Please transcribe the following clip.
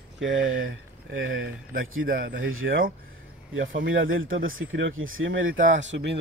Que é daqui da região. E a família dele toda se criou aqui em cima. Ele está subindo.